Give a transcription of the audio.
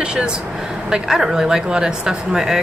Dishes, like I don't really like a lot of stuff in my egg.